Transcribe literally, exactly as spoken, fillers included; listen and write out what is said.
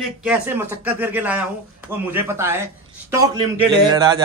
कैसे मशक्कत करके लाया हूँ वो मुझे पता है। स्टॉक लिमिटेड है। लड़ा।